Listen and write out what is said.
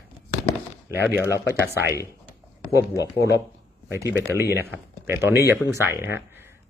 แล้วเดี๋ยวเราก็จะใส่ ขั้วบวกขั้วลบไปที่แบตเตอรี่นะครับ แต่ตอนนี้อย่าเพิ่งใส่นะฮะ